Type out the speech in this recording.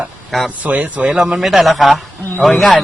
ครับ สวยสวยแล้วมันไม่ได้ราคาเอาง่ายๆ